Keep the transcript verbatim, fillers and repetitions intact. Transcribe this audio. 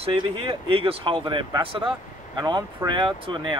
Seaver here, Eagles Holden Ambassador, and I'm proud to announce